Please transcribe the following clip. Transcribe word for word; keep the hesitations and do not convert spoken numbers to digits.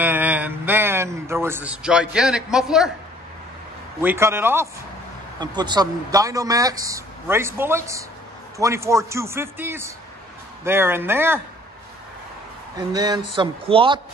And then there was this gigantic muffler. We cut it off and put some Dynomax race bullets, twenty-four two fifties, there and there. And then some quad.